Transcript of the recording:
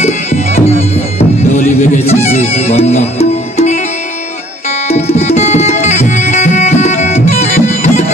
ڈولی بگے چیزے بنداں۔